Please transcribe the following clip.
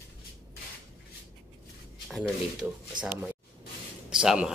Ano dito, kasama.